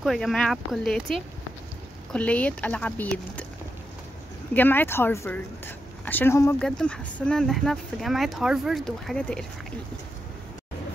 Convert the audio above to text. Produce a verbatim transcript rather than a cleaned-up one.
يا جماعة بكليتي، كلية العبيد، جامعة هارفارد، عشان هما بجد محسسنا ان إحنا في جامعة هارفارد وحاجة تقرف حقيقي.